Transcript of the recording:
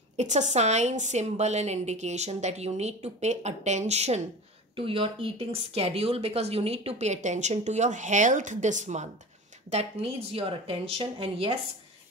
It's a sign, symbol and indication that you need to pay attention to your eating schedule, because you need to pay attention to your health this month. That needs your attention. And yes,